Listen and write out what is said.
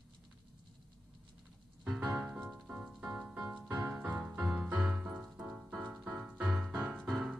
(no speech)